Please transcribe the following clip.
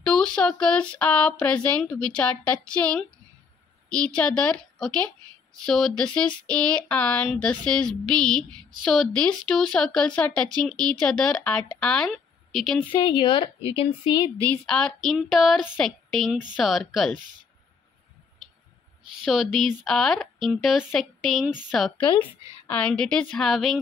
Two circles are present which are touching each other. Okay, so this is A and this is B. So these two circles are touching each other at an, you can say here, you can see these are intersecting circles. So these are intersecting circles and it is having